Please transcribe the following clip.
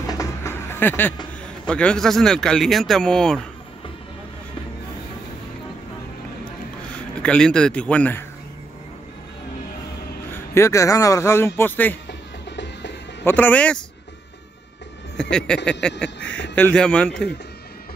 Para que vean que estás en el caliente, amor. El caliente de Tijuana. Mira que dejaron abrazado de un poste. ¿Otra vez? El diamante.